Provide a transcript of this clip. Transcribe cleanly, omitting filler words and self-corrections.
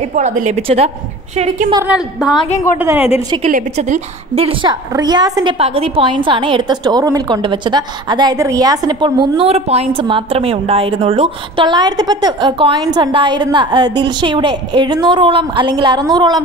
ഇപ്പോൾ അത് ലഭിച്ചത്. ശരിക്കും പറഞ്ഞാൽ ഭാഗ്യം കൊണ്ട് തന്നെ ദിൽഷയ്ക്ക് ലഭിച്ചതിൽ ദിൽഷ റിയാസിന്റെ പകുതി പോയിന്റ്സ് ആണ് എടുത്ത സ്റ്റോർ റൂമിൽ കൊണ്ടുവച്ചത്. അതായത് റിയാസിന് ഇപ്പോൾ 300 പോയിന്റ്സ് മാത്രമേ ഉണ്ടായിരുന്നുള്ളൂ. 910 കോയിൻസ് ഉണ്ടായിരുന്ന ദിൽഷയുടെ 700ഓളം അല്ലെങ്കിൽ 600ഓളം.